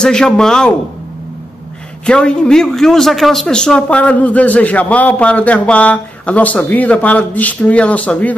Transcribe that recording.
Deseja mal. Que é o inimigo que usa aquelas pessoas para nos desejar mal, para derrubar a nossa vida, para destruir a nossa vida.